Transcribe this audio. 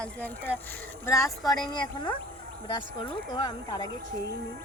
হাজব্যান্ডটা brush করেনি এখনো, brush করুক ও, আমি তার আগে খেয়েই নিই।